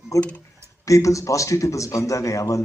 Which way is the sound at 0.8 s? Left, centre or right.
Left.